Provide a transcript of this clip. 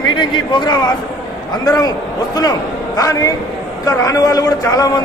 మీటింగ్కి ప్రోగ్రామ్ అందరం వస్తున్నాం, కానీ ఇంకా రాని వాళ్ళు కూడా చాలా మంది.